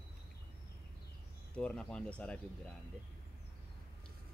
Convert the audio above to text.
Torna quando sarai più grande.